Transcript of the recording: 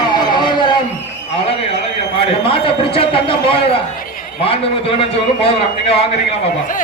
மோதிரம். அழகு அழகிய மாடு. இந்த மாட்டை பிடிச்சா தங்க மோதிரம். மாண்புமிகு முதலமைச்சர் வந்து மோதிரம். நீங்க வாங்குறீங்களா பாப்பா?